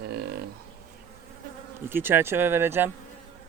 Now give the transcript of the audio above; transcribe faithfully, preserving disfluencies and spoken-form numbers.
İki çerçeve vereceğim.